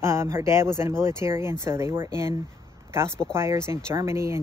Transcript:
Her dad was in the military, and so they were in gospel choirs in Germany and